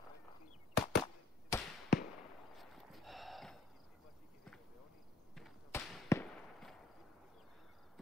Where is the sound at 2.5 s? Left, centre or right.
Centre.